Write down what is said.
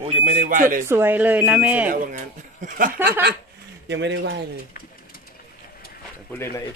อ้ยังไม่ได้ไหว้เลย ชุดสวยเลยนะแม่ แล้วว่างั้น ยังไม่ได้ไหว้เลย พูดเล่นนะ